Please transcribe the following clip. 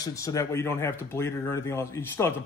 it so that way you don't have to bleed it or anything else. You still have to